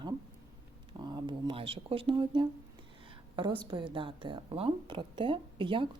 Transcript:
або майже кожного дня розповідати вам про те, як